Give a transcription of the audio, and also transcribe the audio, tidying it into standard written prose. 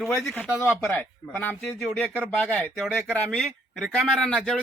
हिरवळी खताचा वापर आहे, पण आमची जेवढी एकर बाग आहे तेवढे एकर आम्ही रिकाम्या रानात ज्यावेळेस.